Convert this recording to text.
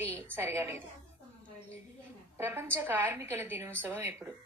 సరిగా లేదు. ప్రపంచ కార్మికుల దినోత్సవం ఎప్పుడు?